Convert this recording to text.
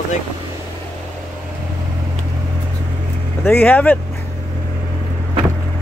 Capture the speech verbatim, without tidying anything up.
But there you have it.